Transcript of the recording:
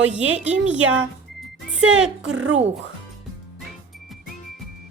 Ім'я. Це круг.